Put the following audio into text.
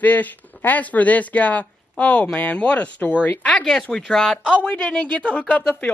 Fish. As for this guy, oh man, what a story. I guess we tried. Oh, we didn't even get to hook up the field.